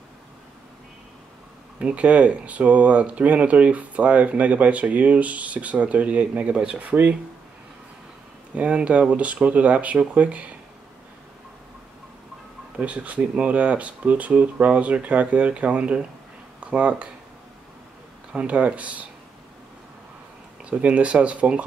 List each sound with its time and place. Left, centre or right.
1.8 s speech: right
8.5 s speech: right
12.7 s speech: right
18.3 s speech: right
20.8 s speech: right